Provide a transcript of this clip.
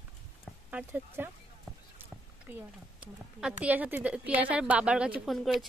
আচ্ছা আচ্ছা। আর তিয়াশার বাবার কাছে ফোন করেছে।